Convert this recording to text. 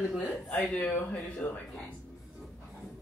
The glutes? I do. I do feel it in my glutes.